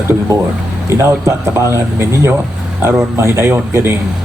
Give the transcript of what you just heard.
Atong himuon. Hinaot pa tabangan mi ninyo aron mahinayon kining.